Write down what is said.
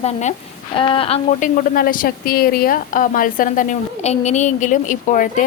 തന്നെ അങ്ങോട്ടും ഇങ്ങോട്ടും നല്ല ശക്തിയേറിയ മത്സരം തന്നെയുണ്ട്. എങ്ങനെയെങ്കിലും ഇപ്പോഴത്തെ